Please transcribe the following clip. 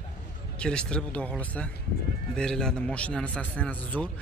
Kelishtirib, xudo xohlasa, beriladi. Mashinani состояние si zo'r.